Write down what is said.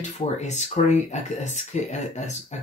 Voor een